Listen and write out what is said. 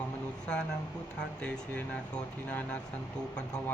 devamanussānaṃ buddhatejena sotthinā, nassantupaddavā